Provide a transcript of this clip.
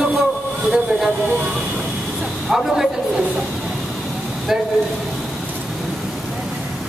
को इधर बैठा दीजिए, आप लोग बैठे दीजिए, बैठ।